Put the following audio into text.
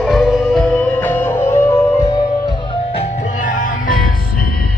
Well, I miss you.